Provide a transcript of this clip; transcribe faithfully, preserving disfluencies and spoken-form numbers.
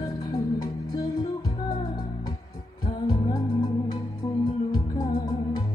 Aku terluka, tanganmu pun luka.